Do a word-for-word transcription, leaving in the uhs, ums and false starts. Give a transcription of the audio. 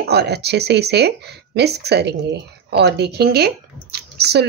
और अच्छे से इसे मिक्स करेंगे और देखेंगे। सो।